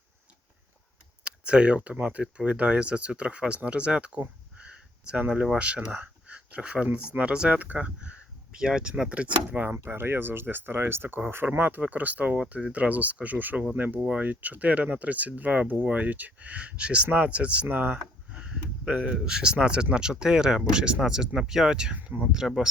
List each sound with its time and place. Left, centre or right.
1.2 s speech: right
4.5 s a sound: right
5.5 s speech: right
6.0 s a sound: right
6.9 s speech: right
9.0 s speech: right
9.7 s speech: right
17.7 s speech: right
18.3 s a sound: right
19.0 s speech: centre
21.9 s speech: right
22.3 s speech: centre